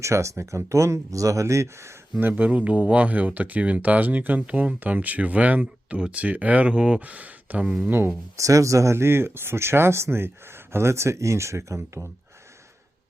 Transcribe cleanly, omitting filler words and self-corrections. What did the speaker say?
Сучасний кантон. Взагалі не беру до уваги отакий вінтажний кантон, там чи вент, оці ерго. Там, ну, це взагалі сучасний, але це інший кантон.